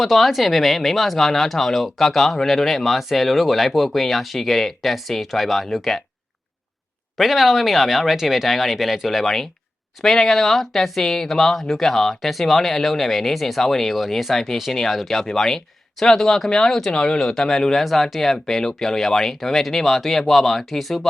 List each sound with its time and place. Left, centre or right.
0.0 s speech: centre
7.2 s speech: centre
9.2 s speech: centre
13.9 s speech: centre
16.9 s speech: left
17.2 s speech: centre
17.7 s speech: centre